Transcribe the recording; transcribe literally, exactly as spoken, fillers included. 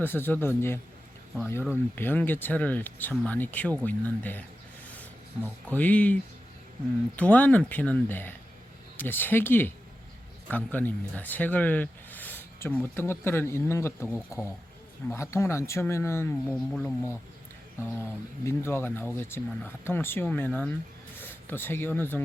그래서 저도 이제 어, 이런 배영 개체를 참 많이 키우고 있는데 뭐 거의 음, 두화는 피는데 이제 색이 관건입니다. 색을 좀 어떤 것들은 있는 것도 그렇고 뭐 하통을 안 치우면은 뭐 물론 뭐 어, 민두화가 나오겠지만 하통을 씌우면은 또 색이 어느 정도.